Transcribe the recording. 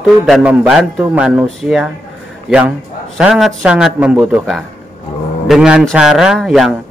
Dan membantu manusia yang sangat-sangat membutuhkan dengan cara yang